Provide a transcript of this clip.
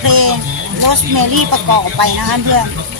เพลงโรสแมรี่ประกอบไปนะคะเพื่อน